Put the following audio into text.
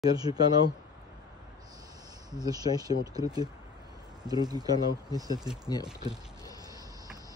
Pierwszy kanał ze szczęściem odkryty, drugi kanał niestety nie odkryty.